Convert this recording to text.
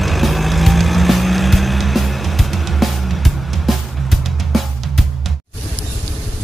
(no speech)